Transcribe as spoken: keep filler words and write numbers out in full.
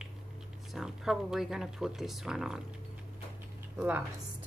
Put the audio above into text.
So I'm probably going to put this one on last.